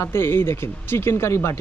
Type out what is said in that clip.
হাতে এই দেখেন চিকেন কারি বাটি।